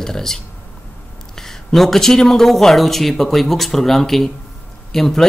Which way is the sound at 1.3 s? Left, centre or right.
Centre.